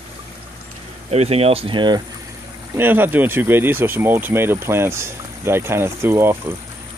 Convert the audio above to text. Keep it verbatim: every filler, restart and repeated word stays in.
Everything else in here, yeah, it's not doing too great. These are some old tomato plants that I kind of threw off of.